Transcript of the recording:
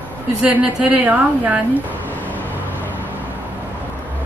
Üzerine tereyağı yani.